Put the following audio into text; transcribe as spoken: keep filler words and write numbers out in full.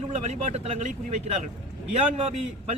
உள்ள வழிபாட்டு தலங்களை குறிவைக்கிறார்கள். கியான்வாபி.